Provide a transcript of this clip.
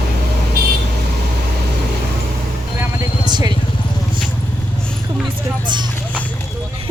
আমাদেরকে ছেড়ে খুব মিস করছি।